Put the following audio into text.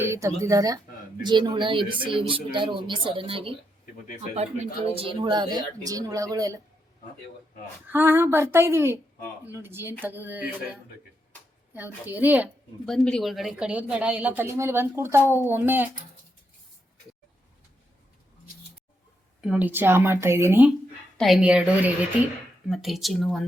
ತೆಗ್ದಿದ್ದಾರೆ. ಜೇನು ಹುಳ ಎಬ್ಬಿಸಿ ಎಬ್ಬಿಸ್ಬಿಟ್ಟಾರ ಒಮ್ಮೆ ಸಡನ್ ಆಗಿ. ಅಪಾರ್ಟ್ಮೆಂಟ್ಗಳು ಜೇನು ಹುಳ ಅದ, ಜೇನು ಹುಳಗಳೆಲ್ಲ. ಹಾ, ಬರ್ತಾ ಇದೀವಿ. ಇಲ್ಲಿ ನೋಡಿ, ಜೇನು ತೆಗೆದ ಯಾವ ರೀತಿ ರೀ. ಬಂದ್ಬಿಡಿ ಒಳಗಡೆ, ಕಡಿಯೋದು ಬೇಡ. ಎಲ್ಲ ತಲೆ ಮೇಲೆ ಬಂದು ಕೂಡ್ತಾವ ಅವು ಒಮ್ಮೆ. ನೋಡಿ, ಚಹಾ ಮಾಡ್ತಾ ಇದ್ದೀನಿ. ಟೈಮ್ 2:30 ಆಗೈತಿ. ಮತ್ತು ಚಿನ್ನು ಒಂದು.